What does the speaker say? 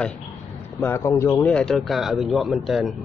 បាទកងយោងនេះឲ្យត្រូវការឲ្យវាញាប់មែនតើ។